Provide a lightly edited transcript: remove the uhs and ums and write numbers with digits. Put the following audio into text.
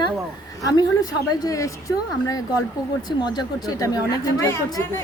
আমি হলো সবাই যে এসছো, আমরা গল্প করছি, মজা করছি, এটা আমি অনেক এনজয় করছি।